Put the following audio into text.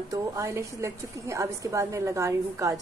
तो eye lashes लग चुकी हैं। अब इसके बाद मैं लगा रही हूँ काजल।